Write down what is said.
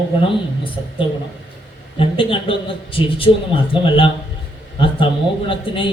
ഗുണം, ഒന്ന് സത്വഗുണം. രണ്ടും കണ്ടൊന്ന് ചിരിച്ചു എന്ന് മാത്രമല്ല, ആ തമോ ഗുണത്തിനെ